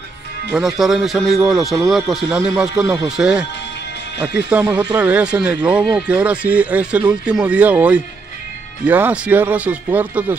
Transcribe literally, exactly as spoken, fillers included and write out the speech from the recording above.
Buenas tardes, mis amigos, los saluda Cocinando y Más con Don José. Aquí estamos otra vez en el Globo, que ahora sí es el último día hoy. Ya cierra sus puertas.